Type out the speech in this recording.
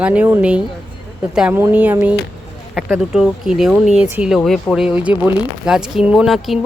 বাগানেও নেই, তো তেমনই আমি একটা দুটো কিনেও নিয়েছি লোভে পড়ে। ওই যে বলি গাছ কিনবো না কিনবো।